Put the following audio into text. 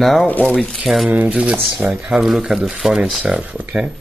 Now what we can do is like have a look at the phone itself, okay?